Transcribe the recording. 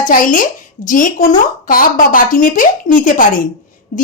চাইলে যে কোনো কাপ বা বাটি মেপে নিতে পারেন।